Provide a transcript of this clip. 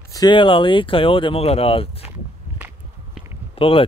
Cijela Lika je ovdje mogla raditi. Pogledajte.